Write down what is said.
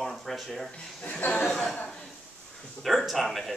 Farm Fresh Air. Third time ahead.